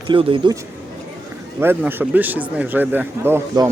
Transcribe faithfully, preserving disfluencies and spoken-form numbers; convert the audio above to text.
Люди йдуть. Видно, що більшість з них вже йде додому.